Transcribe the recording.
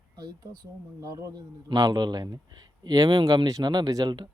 అయితే సో 4 రోజులు అయింది. 4 రోజులు అయింది. ఏమేమి గమనించినారా రిజల్ట్?